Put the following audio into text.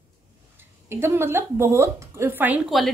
एकदम मतलब बहुत फाइन क्वालिटी।